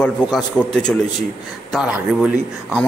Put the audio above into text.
প্রকাশ করতে চলেছি। তার আগে বলি, আমার।